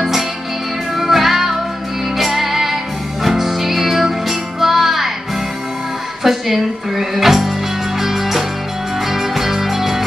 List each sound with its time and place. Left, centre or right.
0.9 s music: centre
6.2 s music: centre